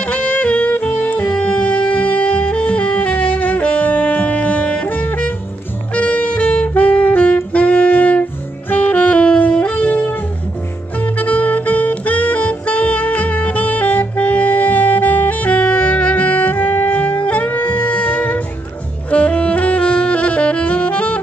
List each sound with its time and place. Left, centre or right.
0.0 s music: left
5.9 s saxophone: left
9.4 s wind instrument: left
11.0 s saxophone: left